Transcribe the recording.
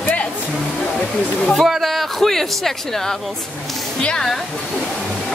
Bed. Voor de goede seks in de avond. Ja.